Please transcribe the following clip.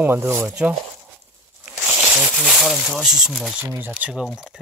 만들어 버렸죠? 이렇게 사람 들어갈 수 있습니다. 지금 이 자체가 움푹.